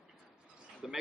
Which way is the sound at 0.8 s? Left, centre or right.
Centre.